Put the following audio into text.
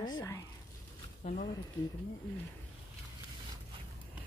ใส่ มันว่าจะกินกับมื้ออื่น